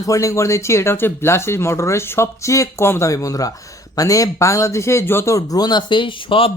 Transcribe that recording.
Folding করে দিচ্ছি। এটা হচ্ছে ব্লাসলেস মোটরের সবচেয়ে কম দামি বন্ধুরা, মানে বাংলাদেশে যত ড্রোন আছে সব।